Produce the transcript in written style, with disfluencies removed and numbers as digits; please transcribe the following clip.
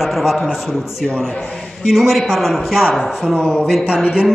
Trovato una soluzione. I numeri parlano chiaro, sono 20 anni di